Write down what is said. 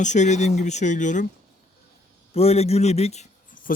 Söylediğim gibi söylüyorum. Böyle gülübük.